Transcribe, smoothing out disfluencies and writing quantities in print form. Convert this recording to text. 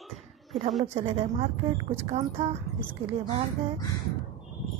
फिर हम लोग चले गए मार्केट, कुछ काम था इसके लिए बाहर गए।